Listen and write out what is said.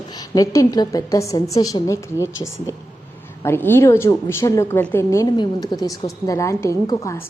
నెట్టింట్లో పెద్ద సెన్సేషన్నే క్రియేట్ చేసింది. మరి ఈ రోజు విషయంలోకి వెళ్తే నేను మీ ముందుకు తీసుకొస్తుంది అలాంటి ఇంకొక.